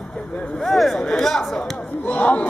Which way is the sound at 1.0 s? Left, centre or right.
Centre.